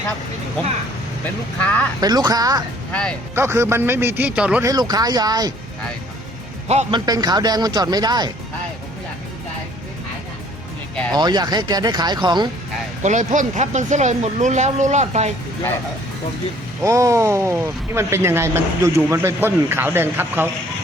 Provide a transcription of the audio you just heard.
ครับผมเป็นลูกค้า เป็นลูกค้า ใช่ ก็คือมันไม่มีที่จอดรถให้ลูกค้ายาย ใช่ครับ เพราะมันเป็นขาวแดงมันจอดไม่ได้ ใช่ผมก็อยากให้คุณยายได้ขายเนี่ยคุณยายแก่ อ๋ออยากให้แกได้ขายของ ใช่ ก็เลยพ่นทับมันซะเลยหมดรู้แล้วรู้รอดไป ใช่ โอ้นี่มันเป็นยังไงมันอยู่ๆมันไปพ่นขาวแดงทับเขา